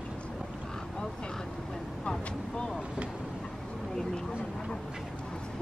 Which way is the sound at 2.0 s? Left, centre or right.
Left.